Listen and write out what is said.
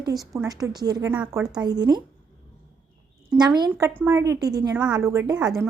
Tea ಸ್ಪೂನಷ್ಟು ಜೀರಿಗೆನ ಹಾಕ್ಕೊಳ್ತಾ ಇದ್ದೀನಿ. ನಾವೇನು ಕಟ್ ಮಾಡಿ ಇಟ್ಟಿದ್ದೀನಿ ಅಲ್ವಾ ಆಲೂಗಡ್ಡೆ, ಅದನ್ನು.